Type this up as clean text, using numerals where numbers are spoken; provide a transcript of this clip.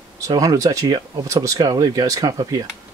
So 100's actually up the top of the scale. There we go, it's come up here.